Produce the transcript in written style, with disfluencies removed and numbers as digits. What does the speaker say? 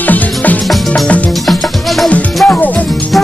El Togo.